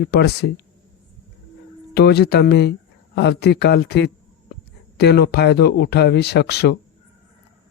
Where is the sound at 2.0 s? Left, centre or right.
Left.